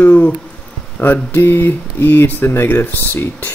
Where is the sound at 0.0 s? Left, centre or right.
Left.